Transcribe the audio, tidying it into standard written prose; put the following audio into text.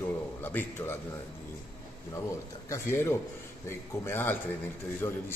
La Bettola di una volta. Cafiero, come altre nel territorio di